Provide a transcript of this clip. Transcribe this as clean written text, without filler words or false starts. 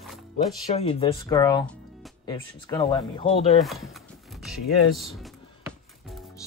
Let's show you this girl, if she's gonna let me hold her. She is.